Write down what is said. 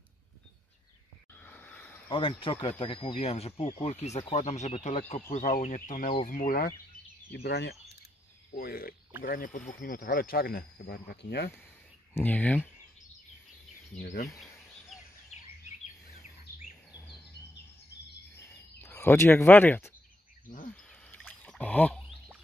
Orange chocolate, tak jak mówiłem, że pół kulki zakładam, żeby to lekko pływało, nie tonęło w mule. I branie... Ojej, branie po 2 minutach, ale czarny chyba taki, nie? Nie wiem. Nie wiem. Chodzi jak wariat. No. O!